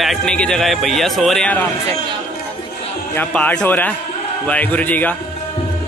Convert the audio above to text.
बैठने की जगह है, भैया सो रहे हैं आराम से। यहाँ पाठ हो रहा है वाहेगुरु जी का।